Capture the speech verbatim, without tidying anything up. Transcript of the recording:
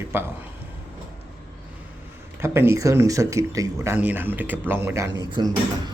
หรือเปล่า ถ้าเป็นอีกเครื่องหนึ่ง circuit จะอยู่ด้านนี้นะ มันจะเก็บร่องไว้ด้านนี้เครื่องนู้นนะ